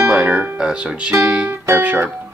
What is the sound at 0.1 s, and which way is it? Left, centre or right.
Music, centre.